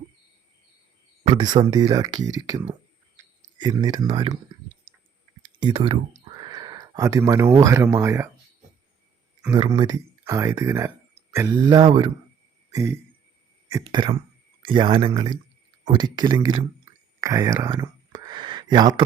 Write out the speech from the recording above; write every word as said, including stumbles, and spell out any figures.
പ്രതിസന്ധിയിലാക്കിയിരിക്കുന്നു. എന്നിരുന്നാലും ഇതൊരു അതിമനോഹരമായ നിർമ്മിതി ആയതിനാൽ എല്ലാവരും ഈ ഇത്തരം യാനങ്ങളിൽ ഒരിക്കലെങ്കിലും കയറാനും യാത്ര.